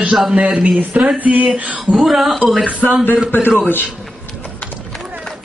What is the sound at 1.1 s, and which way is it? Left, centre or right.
Speech, right.